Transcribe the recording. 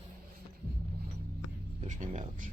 Już nie miauczy.